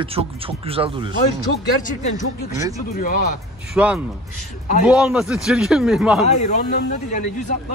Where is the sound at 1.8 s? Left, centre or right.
Left.